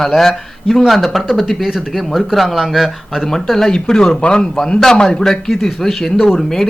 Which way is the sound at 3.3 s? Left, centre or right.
Centre.